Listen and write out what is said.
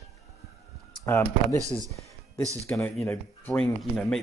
And this is going to, you know, bring, you know, make